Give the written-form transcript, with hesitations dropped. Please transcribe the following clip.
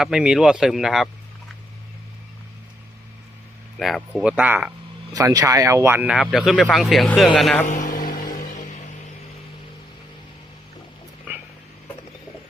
ไม่มีรั่วซึมนะครับ คูโบต้าซันชาย L1 นะครับ เดี๋ยวขึ้นไปฟังเสียงเครื่องกันนะครับ